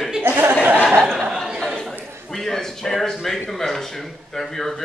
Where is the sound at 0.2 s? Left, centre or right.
Right.